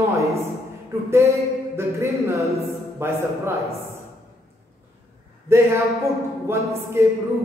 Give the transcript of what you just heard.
Noise to take the criminals by surprise. They have put one escape route.